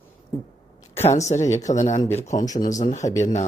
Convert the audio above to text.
Kansere yakalanan bir komşunuzun haberini.